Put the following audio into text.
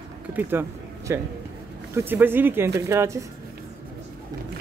Capito? Cioè, tutti i basilichi entri gratis.